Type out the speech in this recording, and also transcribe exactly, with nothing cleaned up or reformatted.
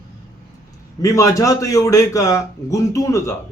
मी माझ्यात एवढे का गुंतून जावे.